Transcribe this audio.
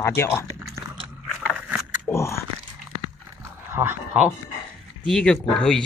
拿掉啊！哇，好，第一个骨头已经。